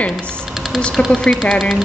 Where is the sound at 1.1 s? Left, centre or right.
Centre.